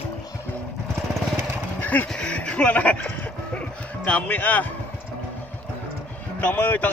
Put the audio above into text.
មកណាចាំនេះអាចង់មើលចង់។